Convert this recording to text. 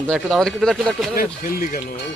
একটু দাঁড়াও, একটু দাঁড়াও, একটু দাঁড়াও। ফেললি কেন?